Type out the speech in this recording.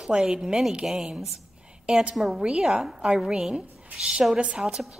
Played many games. Aunt Maria Irene showed us how to